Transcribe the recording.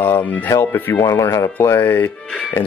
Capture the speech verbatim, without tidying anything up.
Um, help if you want to learn how to play, and